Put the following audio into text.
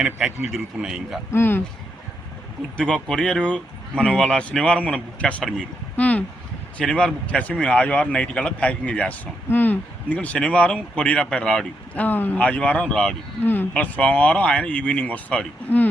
Packing జరుగుతున్నాయి. ఇంకా కొద్దిగా కొరియరు మనం వాళ్ళ శనివారం మనం బుక్ చేస్తారు మీరు. శనివారం బుక్ చేస్తే మేము ఆదివారం నైట్ కల్లా ప్యాకింగ్ చేస్తాం. ఎందుకంటే శనివారం కొరియర్ అబ్బాయి రాడు, ఆదివారం రాడు, మళ్ళీ సోమవారం ఆయన ఈవినింగ్ వస్తాడు.